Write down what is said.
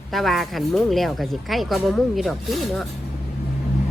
แต่ว่าคันมุงแล้วก็สิไคกว่าบ่มุงอยู่ดอกติเนาะ